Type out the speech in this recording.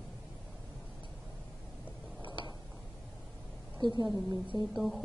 Tiếp theo thì mình sẽ tô.